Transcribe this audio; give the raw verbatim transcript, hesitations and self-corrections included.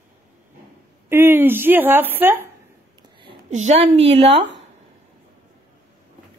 Une girafe. Jamila.